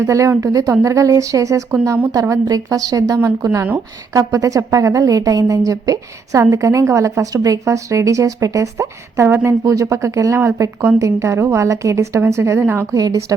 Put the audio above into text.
ఉంటుంది. తొందరగా లేచి చేసేసుకుందాము, తర్వాత బ్రేక్ఫాస్ట్ చేద్దాం అనుకున్నాను. కాకపోతే చెప్పా కదా లేట్ అయిందని చెప్పి. సో అందుకనే ఇంకా వాళ్ళకి first breakfast ready చేసి పెట్టేస్తే తర్వాత నేను పూజ పక్కకి వెళ్ళినా వాళ్ళు పెట్టుకొని తింటారు. వాళ్ళకి ఏ డిస్టర్బెన్స్ ఉండదు, నాకు ఏ డిస్టర్బెన్స్.